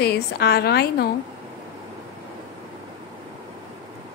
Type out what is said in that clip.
Is a rhino.